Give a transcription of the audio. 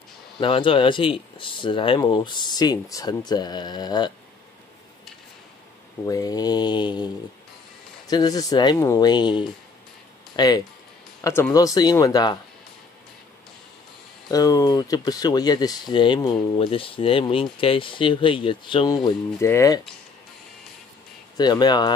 来玩这款游戏《史莱姆幸存者》。喂，真的是史莱姆喂！哎，啊，怎么都是英文的啊？哦，这不是我要的史莱姆，我的史莱姆应该是会有中文的。这有没有啊？